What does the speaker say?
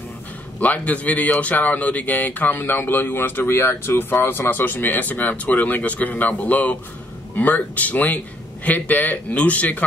Like this video, shout out Noti Gang, comment down below you want us to react to, follow us on our social media, Instagram, Twitter, link in the description down below. Merch link, hit that. New shit coming.